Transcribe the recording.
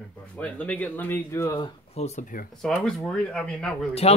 Wait, let me do a close up here. So I was worried. I mean, not really. Tell